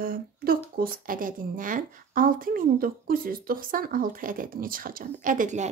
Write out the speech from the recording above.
9 ədədindən 6996 ədədini çıxacağam. Ədədləri.